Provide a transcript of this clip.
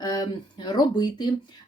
робити.